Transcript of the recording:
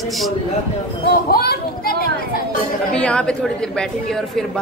अभी यहाँ पे थोड़ी देर बैठेंगे और फिर।